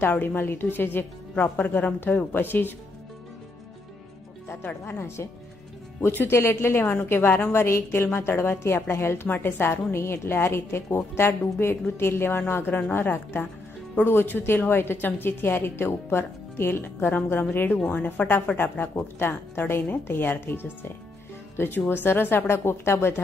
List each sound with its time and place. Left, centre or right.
0.0 s a woman's voice: left
2.1 s a woman's voice: left
4.6 s speech: left
5.9 s a woman's voice: left
7.6 s a woman's voice: left
17.7 s a woman's voice: left